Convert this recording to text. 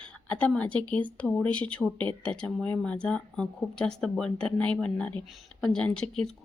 आता माझे केस थोडेसे छोटे आहेत, त्याच्यामुळे माझा खूप जास्त बन तर नाही बनणार आहे, पण ज्यांचे केस खूप